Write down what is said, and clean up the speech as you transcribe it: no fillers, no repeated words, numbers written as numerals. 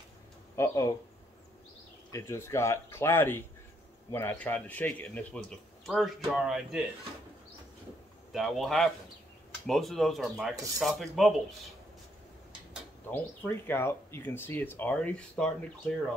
Uh-oh. It just got cloudy when I tried to shake it, and this was the first jar I did. That will happen. Most of those are microscopic bubbles. Don't freak out. You can see it's already starting to clear up.